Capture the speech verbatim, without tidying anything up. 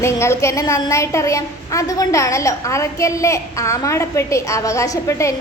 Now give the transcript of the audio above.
നിങ്ങൾക്ക് എന്നെ നന്നായിട്ടറിയാം. അതുകൊണ്ടാണല്ലോ അറയ്ക്കലിലെ ആമാടപ്പെട്ടി അവകാശപ്പെട്ട.